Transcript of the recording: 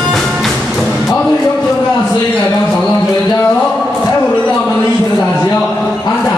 好，这里有请我们的司令来帮场上球员加油喽！待会轮到我们的伊藤的打击哦，安打。